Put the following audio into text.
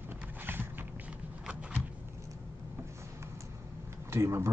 Dude, my